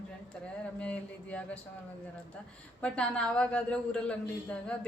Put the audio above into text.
ಹೇಳ್ತಾರೆ, ರಮ್ಯಾ ಎಲ್ಲಿದೆಯಾ, ಕಸ್ಟಮರ್ ಬಂದಿದ್ದಾರೆ ಅಂತ. ಬಟ್ ನಾನು ಆವಾಗಾದರೆ ಊರಲ್ಲಿ ಅಂಗಡಿ ಇದ್ದಾಗ.